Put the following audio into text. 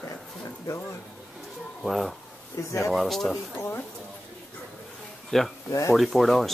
That front door. Wow. Is that a lot of stuff? Yeah, $44.